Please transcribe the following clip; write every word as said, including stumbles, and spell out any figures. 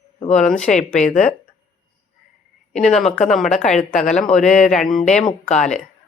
ഇതുപോലെ ഒന്ന് ഷേപ്പ് ചെയ്ത് ഇനി നമുക്ക് നമ്മുടെ കഴുത്തകലം ഒരു രണ്ടേ മുക്കാൽ.